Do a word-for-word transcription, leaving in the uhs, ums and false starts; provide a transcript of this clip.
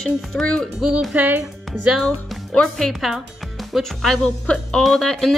Through Google Pay, Zelle, or PayPal, which I will put all that in the